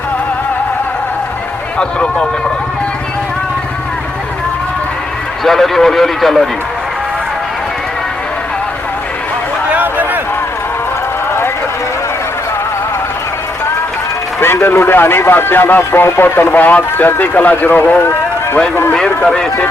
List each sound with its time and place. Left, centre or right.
1.8 s speech: centre
5.4 s a man's voice: centre
9.6 s a sound: right
14.4 s speech: left
18.0 s run: left
18.9 s speech: centre